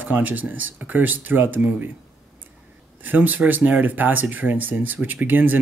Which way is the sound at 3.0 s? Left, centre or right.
Right.